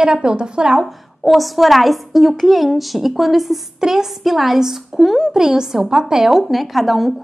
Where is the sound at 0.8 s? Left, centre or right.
Centre.